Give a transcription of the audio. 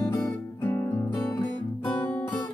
(no speech)